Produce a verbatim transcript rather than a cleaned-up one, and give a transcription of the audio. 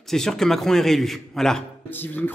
C'est sûr que Macron est réélu. Voilà. Petit.